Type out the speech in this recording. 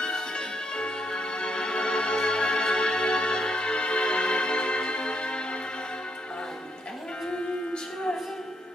An angel.